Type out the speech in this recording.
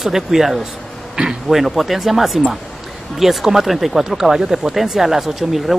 De cuidados. Bueno, potencia máxima, 10,34 caballos de potencia a las 8000 revoluciones.